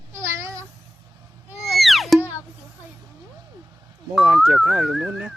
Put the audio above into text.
เมื่อวานเช้าเราไปกินข้าวอยู่ตรงนู้น เมื่อวานเกี่ยวข้าวอยู่ตรงนู้นนะ